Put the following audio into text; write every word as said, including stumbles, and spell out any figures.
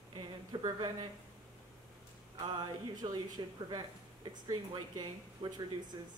And to prevent it, uh, usually you should prevent extreme weight gain, which reduces